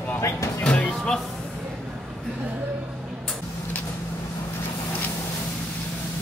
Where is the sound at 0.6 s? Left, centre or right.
Centre.